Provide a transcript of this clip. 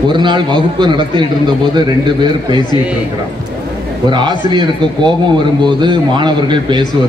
ஒரு நாள் வகுப்பு நடத்திட்டு இருந்தபோது ரெண்டு பேர் பேசிட்டு இருக்கிறான். ஒரு ஆசிரியருக்கு கோபம் வரும்போது மாணவர்கள் பேசுவது.